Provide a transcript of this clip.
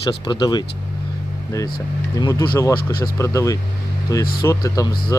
Зараз продавити. Дивіться, йому дуже важко зараз продавити. Тобто соти там за.